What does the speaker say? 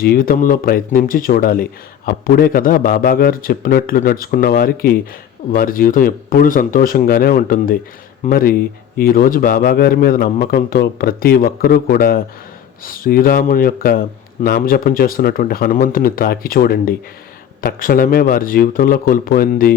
జీవితంలో ప్రయత్నించి చూడాలి. అప్పుడే కదా బాబాగారు చెప్పినట్లు నడుచుకున్న వారికి వారి జీవితం ఎప్పుడూ సంతోషంగానే ఉంటుంది. మరి ఈరోజు బాబాగారి మీద నమ్మకంతో ప్రతి ఒక్కరూ కూడా శ్రీరాముని యొక్క నామజపం చేస్తున్నటువంటి హనుమంతుని తాకి చూడండి. తక్షణమే వారి జీవితంలో కోల్పోయింది.